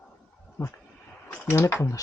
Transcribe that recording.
Bak. Yanık bunlar.